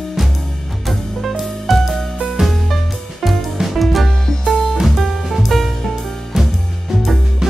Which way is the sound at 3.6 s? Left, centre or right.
Centre.